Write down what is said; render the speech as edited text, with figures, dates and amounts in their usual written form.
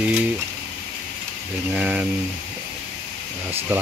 Dengan setelah.